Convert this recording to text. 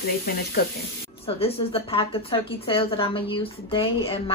They finish cooking. So this is the pack of turkey tails that I'm gonna use today in my